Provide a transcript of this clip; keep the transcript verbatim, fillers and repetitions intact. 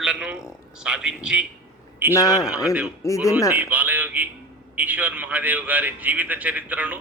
సాధించి నా ఈశ్వర్ మహాదేవ్ ఇది నా గురూజీ బాలయోగి ఈశ్వర్ మహాదేవ్ గారి జీవిత చరిత్రను.